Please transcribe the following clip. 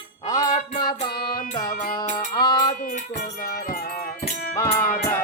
ఆత్మ బాంధవ ఆదుకొనరా మాధవ.